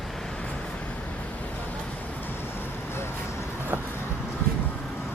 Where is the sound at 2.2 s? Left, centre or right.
Left.